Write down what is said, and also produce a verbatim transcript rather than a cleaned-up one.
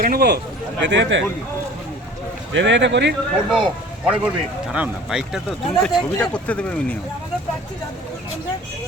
করে নেবো যেতে যেতে যেতে যেতে করি। করবো, পরে করবি। দাঁড়াও না, বাইকটা তো তুমি তো ছবিটা করতে দেবে মিনিমাম। আমাদের প্রার্থী যাদবপুর কেন্দ্রের।